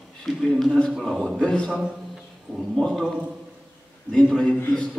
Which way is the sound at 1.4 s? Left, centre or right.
Centre.